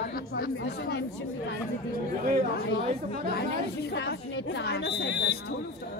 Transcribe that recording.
Also nimmt schon die ganze Dinge. Nein, ich darf nicht sagen. Einerseits das toll, auf der